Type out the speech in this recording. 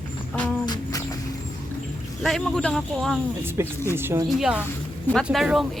Lain magudang ako ang Expectation. Yeah. But the room.